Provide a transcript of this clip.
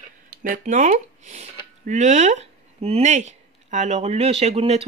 Maintenant, le nez. Alors le,